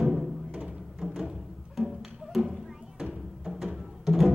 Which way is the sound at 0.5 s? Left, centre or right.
Right.